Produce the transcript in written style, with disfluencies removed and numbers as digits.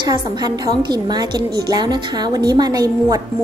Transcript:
ชาสัมพันธ์ท้องถิ่นมากันอีกแล้วนะคะ วันนี้มาในหมวดห